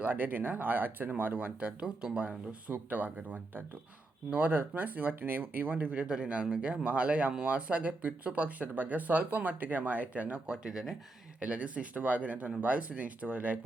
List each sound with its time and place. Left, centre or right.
0.0 s speech: right; by 10.9 s centre
11.3 s speech: right